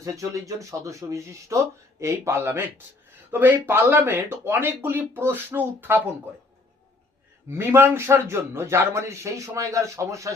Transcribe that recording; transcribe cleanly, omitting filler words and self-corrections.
46 জন সদস্য বিশিষ্ট এই পার্লামেন্ট। তবে এই পার্লামেন্ট অনেকগুলি প্রশ্ন উত্থাপন করে মীমাংসার জন্য, জার্মানির সেই সময়কার সমস্যা।